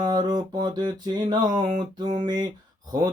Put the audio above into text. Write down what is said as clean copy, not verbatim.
পথ চিনাও তুমি।